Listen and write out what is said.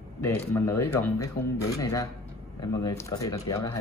Để mà nới rộng cái khung giấy này ra, đây, mọi người có thể là kéo ra hai.